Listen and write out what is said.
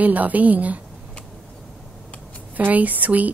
Loving, very sweet.